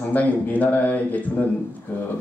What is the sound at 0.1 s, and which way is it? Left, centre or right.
Speech, left.